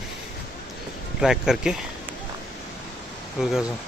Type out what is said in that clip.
Track करके हल्का सा।